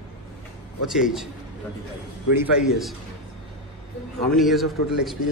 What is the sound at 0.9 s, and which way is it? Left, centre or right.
Speech, centre.